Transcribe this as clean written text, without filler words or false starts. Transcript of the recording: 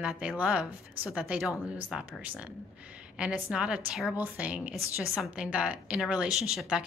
That they love so that they don't lose that person. And it's not a terrible thing. It's just something that in a relationship that